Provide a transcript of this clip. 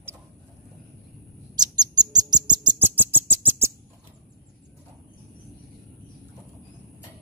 (no speech)